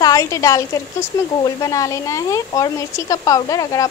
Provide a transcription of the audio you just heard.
Salt डाल करके उसमें घोल बना लेना है और मिर्ची का पाउडर अगर आप।